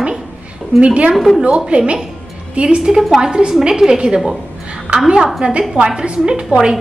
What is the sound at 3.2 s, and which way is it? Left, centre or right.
Speech, right.